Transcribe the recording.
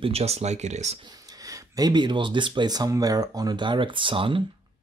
It just like it is. Maybe it was displayed somewhere on a direct sun.